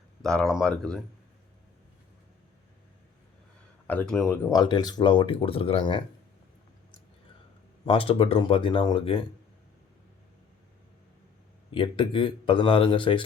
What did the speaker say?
தாராளமாக இருக்குது. அதுக்குமே உங்களுக்கு வால் டைல்ஸ் ஃபுல்லாக ஒட்டி கொடுத்துருக்குறாங்க. மாஸ்டர் பெட்ரூம் பார்த்தீங்கன்னா உங்களுக்கு 8க்கு 16ங்க சைஸ்.